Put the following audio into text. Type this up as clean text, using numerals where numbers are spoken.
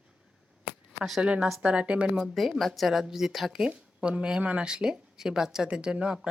আসলে নাস্তার আইটেমের মধ্যে বাচ্চারা যদি থাকে, কোন মেহমান আসলে সেই বাচ্চাদের জন্য আপনার।